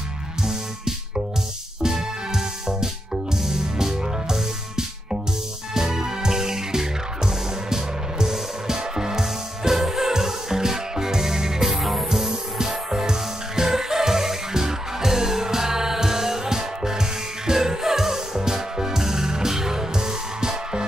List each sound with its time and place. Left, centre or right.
0.4 s music: centre
11.8 s music: centre
12.3 s music: centre